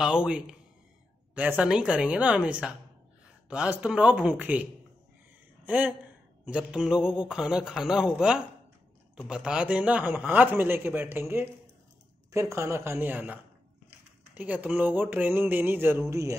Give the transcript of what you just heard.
खाओगे तो ऐसा नहीं करेंगे ना हमेशा। तो आज तुम रहो भूखे हैं, जब तुम लोगों को खाना खाना होगा तो बता देना, हम हाथ में लेके बैठेंगे, फिर खाना खाने आना, ठीक है। तुम लोगों को ट्रेनिंग देनी ज़रूरी है।